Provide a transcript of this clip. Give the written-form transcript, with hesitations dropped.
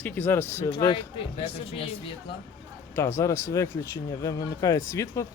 Скільки зараз Включаєте і Виключення собі світла. Так, зараз виключення, вимикають світло.